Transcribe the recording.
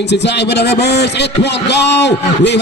Inside with a reverse, it won't go.